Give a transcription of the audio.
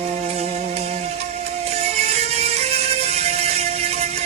(no speech)